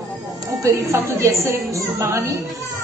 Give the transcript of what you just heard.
O per il fatto di essere musulmani.